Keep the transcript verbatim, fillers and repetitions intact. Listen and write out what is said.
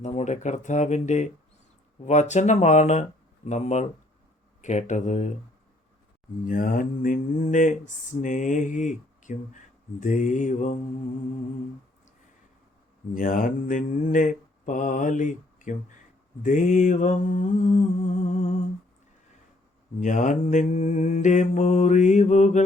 നമ്മുടെ കർത്താവിന്റെ വചനമാണ് നമ്മൾ കേട്ടത്. ഞാൻ നിന്നെ സ്നേഹിക്കും ദൈവം, ഞാൻ നിന്നെ പാലിക്കും ദൈവം, ഞാൻ നിന്റെ മുറിവുകൾ.